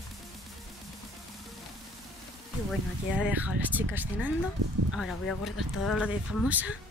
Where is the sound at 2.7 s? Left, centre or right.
Centre.